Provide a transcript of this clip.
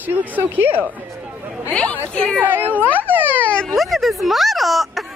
She looks so cute. Thank you. I love it. Look at this model.